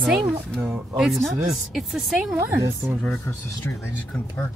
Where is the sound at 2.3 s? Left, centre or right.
Right.